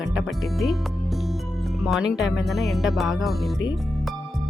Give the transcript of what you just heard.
గంట పట్టింది. Morning time ఏందన్నా ఎండ బాగా ఉండింది.